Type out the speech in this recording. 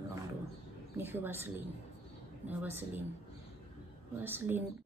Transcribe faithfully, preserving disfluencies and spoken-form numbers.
ลองดู นี่คือวาสลีน เนื้อวาสลีน วาสลีน